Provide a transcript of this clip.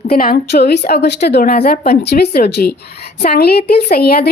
दिनांक 24 ऑगस्ट 2025 रोजी सांगली येथील सह्याद्री.